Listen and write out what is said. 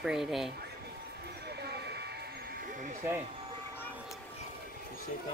Brady. What do you say? You say?